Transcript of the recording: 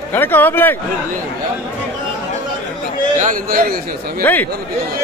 కనుక ఓపెన్.